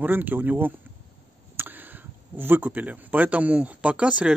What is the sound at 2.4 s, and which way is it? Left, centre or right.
Speech, right.